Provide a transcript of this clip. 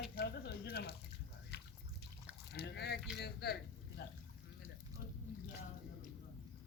হ্যাঁ, কি মাছ ধরে?